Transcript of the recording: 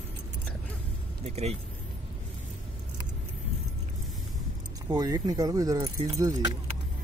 दिख रही। वो एक निकाल को इधर का खींच दो जी।